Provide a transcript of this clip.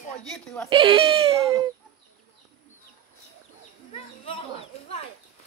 Pollito iba a ser.